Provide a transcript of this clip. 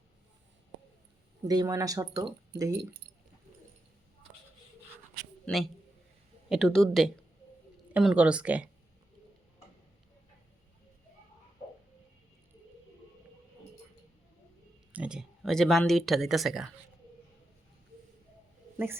দেই ময়না শর্ত দেহি নে, একটু দুধ দে। এমন করস কে? এই যে ওই যে বান্দি উঠা যাইতেছে গা। দেখছেন?